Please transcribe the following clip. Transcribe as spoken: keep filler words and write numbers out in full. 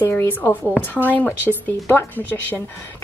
Series of all time, which is the Black Magician.